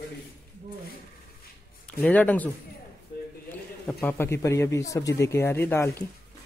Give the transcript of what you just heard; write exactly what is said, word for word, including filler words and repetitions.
ले जा टंगसू। अब पापा की परी अभी सब्जी दे के आ रही है दाल की।